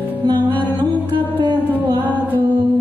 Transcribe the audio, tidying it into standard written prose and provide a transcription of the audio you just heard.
Não é nunca perdoado.